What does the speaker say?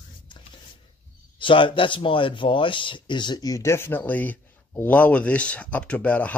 So that's my advice, is that you definitely lower this up to about a